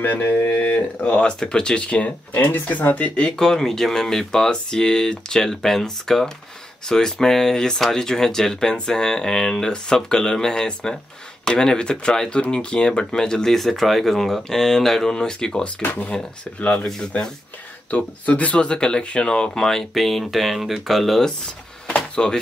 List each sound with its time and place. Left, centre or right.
0.0 s speech: left
1.2 s speech: centre
2.4 s speech: left
3.3 s speech: centre
15.8 s speech: left
16.1 s speech: left
17.9 s speech: left; by 21.3 s centre
21.8 s door: centre